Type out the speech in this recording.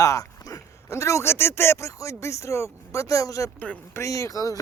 Андрюха, ти де? Приходь быстро, бо там вже приїхали вже.